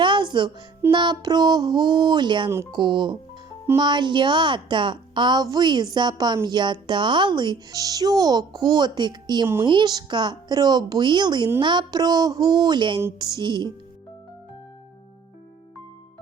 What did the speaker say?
Разу на прогулянку. Малята, а ви запам'ятали, що котик і мишка робили на прогулянці?